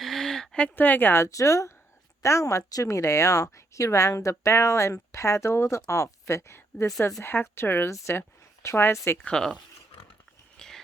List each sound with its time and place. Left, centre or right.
0.0 s a sound: centre
0.8 s a woman's voice: left
1.2 s speech: left
2.8 s a woman's voice: left
9.3 s speech: centre
10.6 s a sound: centre